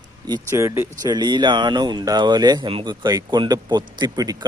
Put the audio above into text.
ഈ ചെളിയിലാണ് ഉണ്ടാവല്. നമുക്ക് കൈകൊണ്ട് പൊത്തി പിടിക്കണം.